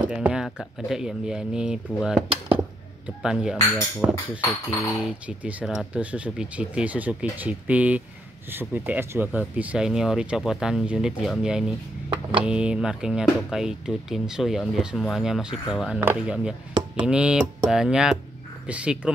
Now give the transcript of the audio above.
Kayaknya agak pendek ya Om ya. Ini buat depan ya Om ya, buat Suzuki GT100, Suzuki GT, Suzuki GP, Suzuki TS juga bisa. Ini ori copotan unit ya Om ya. Ini markingnya Tokaido Denso ya Om ya, semuanya masih bawaan ori ya Om ya. Ini banyak besi krom.